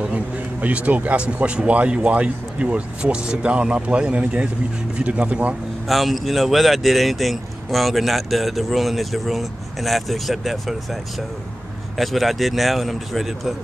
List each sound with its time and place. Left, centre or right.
0.0 s speech: right
5.9 s speech: centre
12.0 s speech: centre